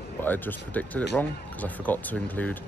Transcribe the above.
But I just predicted it wrong because I forgot to include